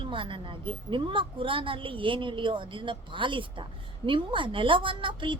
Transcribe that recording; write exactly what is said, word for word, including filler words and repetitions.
ಮುಸಲ್ಮಾನನಾಗಿ ನಿಮ್ಮ ಕುರಾನಲ್ಲಿ ಏನು ಹೇಳಿಯೋ ಅದನ್ನು ಪಾಲಿಸ್ತಾ ನಿಮ್ಮ ನೆಲವನ್ನು ಪ್ರೀತಿ.